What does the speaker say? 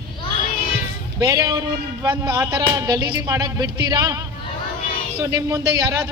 ಬೇರೆಯವರು ಬಂದು ಆ ಥರ ಗಲೀಜಿ ಮಾಡಕ್ಕೆ ಬಿಡ್ತೀರಾ? ಸೊ ನಿಮ್ಮ ಮುಂದೆ ಯಾರಾದರೂ.